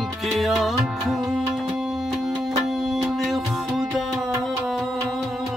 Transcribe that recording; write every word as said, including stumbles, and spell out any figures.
की आँखों ने खुदा।